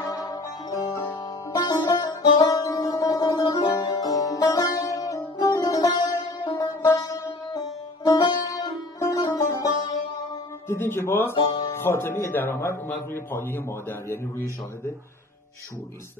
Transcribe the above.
دیدیم که باز خاتمه درآمد اومد روی پایه مادر، یعنی روی شاهد شور ایستاد.